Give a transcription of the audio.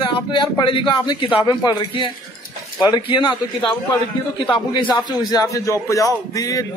आप तो यार पढ़े लिखे, आपने किताबें पढ़ रखी है ना, तो किताबें पढ़ रखी है तो किताबों के हिसाब से उस हिसाब से जॉब पे जाओ।